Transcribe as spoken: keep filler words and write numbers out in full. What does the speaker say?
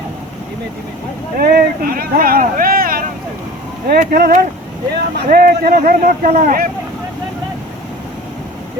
ए इथून जा. ए, त्याला धर, ए, त्याला धर, मग त्याला.